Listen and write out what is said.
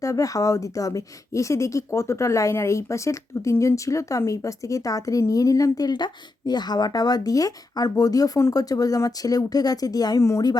হবে, হাওয়াও দিতে হবে। এসে দেখি কতটা লাইন, আর এই পাশে দু তিনজন ছিল, তো আমি এই পাশ থেকে তাড়াতাড়ি নিয়ে নিলাম তেলটা, দিয়ে হাওয়া টাওয়া দিয়ে। আর বৌদিও ফোন করছে, বলছে আমার ছেলে উঠে গেছে, দিয়ে আমি মরি।